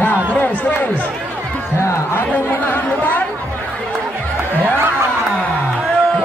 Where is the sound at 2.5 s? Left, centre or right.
Left.